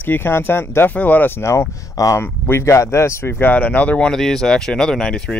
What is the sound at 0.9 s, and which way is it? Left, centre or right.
Speech, left.